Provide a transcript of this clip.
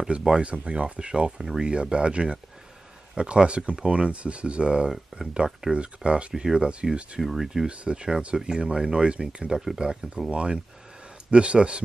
Just buying something off the shelf and rebadging it. Classic components, this is a inductor, this capacitor here that's used to reduce the chance of EMI noise being conducted back into the line. This